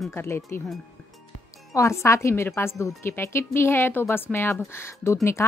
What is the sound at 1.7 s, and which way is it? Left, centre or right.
A woman's voice, left.